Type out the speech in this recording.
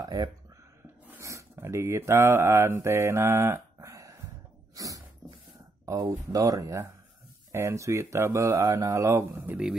Digital antena outdoor ya, and suitable analog. Jadi.